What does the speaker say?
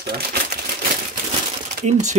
Into